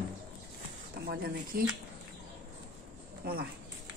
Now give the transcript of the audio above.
Tá molhando aqui. Vamos lá.